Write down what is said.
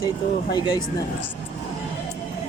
Ito, hi guys na.